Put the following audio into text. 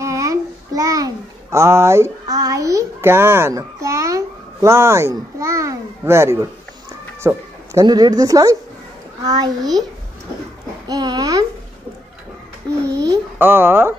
Can climb. I can climb. Climb. Very good. So, can you read this line? I am E A.